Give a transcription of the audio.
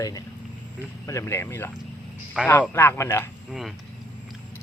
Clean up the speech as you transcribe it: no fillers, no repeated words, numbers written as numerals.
เลยเนี่ย มันแหลมๆนี่เหรอ ไปแล้ว รากมันเหรอ อืม